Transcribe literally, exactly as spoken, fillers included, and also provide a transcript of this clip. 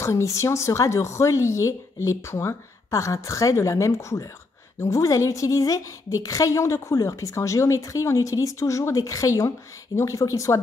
Votre mission sera de relier les points par un trait de la même couleur. Donc vous, vous allez utiliser des crayons de couleur, puisqu'en géométrie, on utilise toujours des crayons. Et donc il faut qu'ils soient